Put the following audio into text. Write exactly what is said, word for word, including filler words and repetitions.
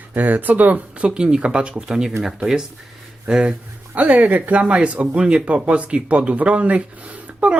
Co do cukinii, kabaczków, to nie wiem, jak to jest, ale reklama jest ogólnie po polskich płodów rolnych. Po